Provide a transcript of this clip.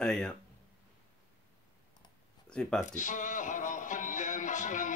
Aya. C'est parti.